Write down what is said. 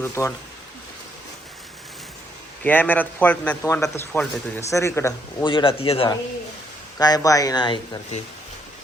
तोंड. कॅमेऱ्यात फॉल्ट नाही, तोंडातच फॉल्ट आहे तुझ्या. सर इकडं उजेडात ये जरा. काय बाई नाही करते.